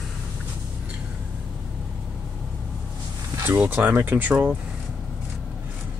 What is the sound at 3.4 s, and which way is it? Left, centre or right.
Speech, right.